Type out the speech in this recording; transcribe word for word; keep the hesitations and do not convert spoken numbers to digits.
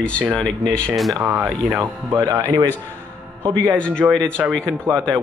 Soon on ignition, uh, you know. But uh, anyways, hope you guys enjoyed it. Sorry we couldn't pull out that.